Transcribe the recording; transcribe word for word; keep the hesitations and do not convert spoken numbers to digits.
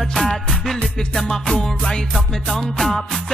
Chat. The lyrics them a flow right up me tongue top.